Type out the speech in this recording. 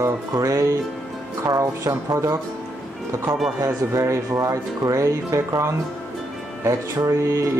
Gray color option product. The cover has a very bright gray background. Actually,